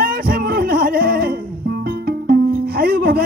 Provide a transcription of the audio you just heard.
Semuru nale. Hayubo.